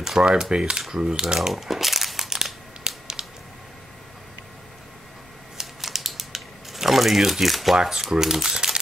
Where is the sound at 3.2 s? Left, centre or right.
Right.